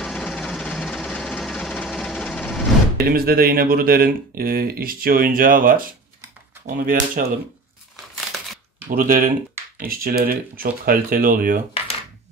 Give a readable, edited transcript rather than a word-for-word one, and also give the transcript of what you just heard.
Elimizde de yine Bruder'in işçi oyuncağı var. Onu bir açalım. Bruder'in işçileri çok kaliteli oluyor.